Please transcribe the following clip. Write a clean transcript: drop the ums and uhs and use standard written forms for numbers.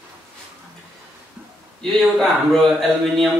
यो एउटा हाम्रो एल्युमिनियम।